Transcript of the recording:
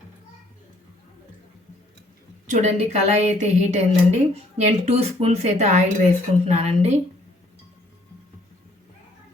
చూడండి, కళాయి అయితే హీట్ అయిందండి. నేను 2 స్పూన్స్ అయితే ఆయిల్ వేసుకుంటున్నానండి.